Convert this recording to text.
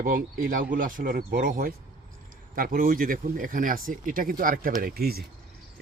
এবং এই লাউগুলো আসলে অনেক বড় হয়। তারপরে ওই যে দেখুন এখানে আছে, এটা কিন্তু আরেকটা ভ্যারাইটি, এই যে।